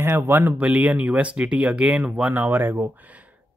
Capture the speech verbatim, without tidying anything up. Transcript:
हैं one billion U S D T again one hour ago.